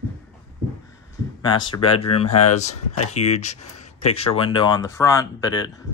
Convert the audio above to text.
Master bedroom has a huge picture window on the front, but it